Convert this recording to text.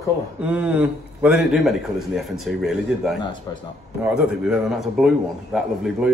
Colour. Well, they didn't do many colours in the FN2, really, did they? No, I suppose not. No, I don't think we've ever met a blue one, that lovely blue.